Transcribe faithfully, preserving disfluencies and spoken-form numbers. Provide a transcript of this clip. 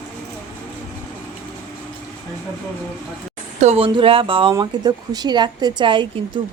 তো বন্ধুরা, বাবা মাকে তো খুশি রাখতে চাই, কিন্তু।